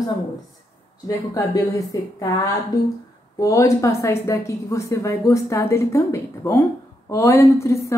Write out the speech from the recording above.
Meus amores, se tiver com o cabelo ressecado, pode passar esse daqui que você vai gostar dele também, tá bom? Olha a nutrição.